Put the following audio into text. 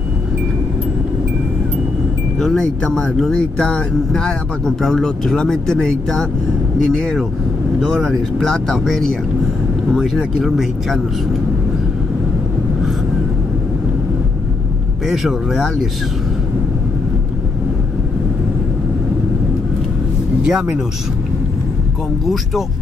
No necesita más, no necesita nada para comprar un lote, solamente necesita dinero, dólares, plata, feria, como dicen aquí los mexicanos. Pesos reales. Llámenos. Con gusto.